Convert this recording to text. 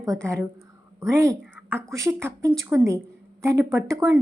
పోతారు. ఒరేయ్, ఆ ఖుషి తప్పించుకుంది, దాన్ని పట్టుకోండి.